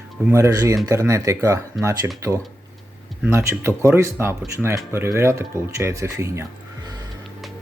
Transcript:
В мережі інтернет, яка начебто корисна, а починаєш перевіряти, виходить фігня.